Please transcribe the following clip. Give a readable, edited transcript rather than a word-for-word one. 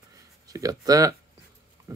So you got that.